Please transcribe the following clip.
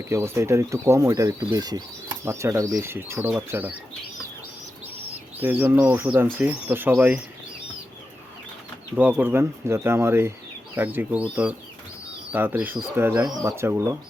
একই অবস্থা, এটার একটু কম, ওইটার একটু বেশি, বাচ্চাটার বেশি, ছোট বাচ্চাটা। তো এই জন্য ওষুধ আনছি। তো সবাই দোয়া করবেন যাতে আমার এই কাগজি কবুতর তাড়াতাড়ি সুস্থ হয়ে যায় বাচ্চাগুলো।